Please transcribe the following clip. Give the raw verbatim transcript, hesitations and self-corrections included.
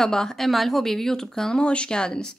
Merhaba, Emel Hobi Evi YouTube kanalıma hoş geldiniz.